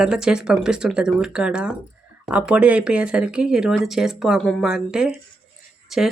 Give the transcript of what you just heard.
చేసి పంపిస్తుంటుంది ఊరికాడ. ఆ పొడి అయిపోయేసరికి ఈరోజు చేసిపో అమ్మమ్మ అంటే.